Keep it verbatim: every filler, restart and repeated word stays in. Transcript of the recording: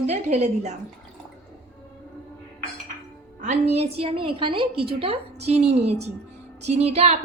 মধ্যে ঢেলে দিলাম। আর নিয়েছি আমি এখানে কিছুটা চিনি নিয়েছি। চিনিটা।